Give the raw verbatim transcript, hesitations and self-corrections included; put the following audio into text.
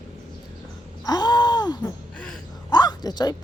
อ๋ออ๋อจะใช้